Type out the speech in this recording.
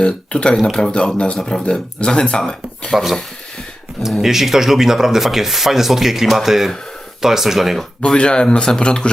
Tutaj naprawdę od nas naprawdę zachęcamy. Bardzo. Jeśli ktoś lubi naprawdę takie fajne, słodkie klimaty, to jest coś dla niego. Powiedziałem na samym początku, że